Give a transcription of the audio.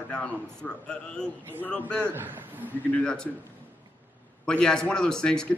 Down on the throat a little bit. You can do that too. But yeah, it's one of those things.